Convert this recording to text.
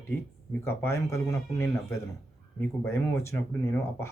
మీకు అపాయము కలుగునప్పుడు నేను నవ్వెదను, మీకు భయము వచ్చినప్పుడు నేను.